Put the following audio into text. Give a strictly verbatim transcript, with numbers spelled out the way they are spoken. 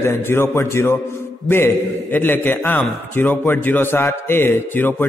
Than zero point zero બે. એટલે કે આમ zero point zero સાત એ ઝીરો પોઈન્ટ.